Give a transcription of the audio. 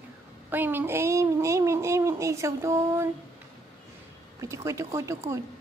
Oi min ei min ei min ei min ei zo dawn. Kutu kutu kutu.